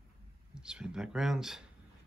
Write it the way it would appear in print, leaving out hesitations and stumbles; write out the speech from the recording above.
Spin back round.